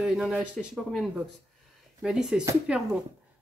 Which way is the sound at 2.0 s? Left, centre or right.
Centre.